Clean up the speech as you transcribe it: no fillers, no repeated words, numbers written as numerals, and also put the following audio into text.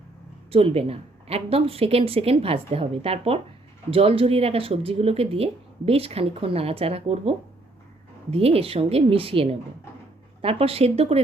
চলবে না, একদম সেকেন্ড সেকেন্ড ভাজতে হবে। তারপর জল ঝরিয়ে রাখা সবজিগুলোকে দিয়ে বেশ খানিকক্ষণ নাড়াচাড়া করব, দিয়ে এর সঙ্গে মিশিয়ে নেব। তারপর সেদ্ধ করে